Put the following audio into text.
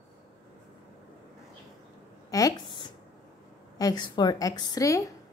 X, X for X-ray.